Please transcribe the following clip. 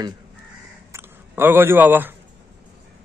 और गोजू बाबा।